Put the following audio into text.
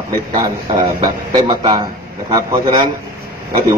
ในการแบบเต็มอัตรานะครับเพราะฉะนั้น เราถือ